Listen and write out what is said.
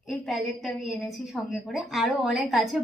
এই প্যালেটটা আমি এনেছি সঙ্গে করে, আরও অনেক আছে।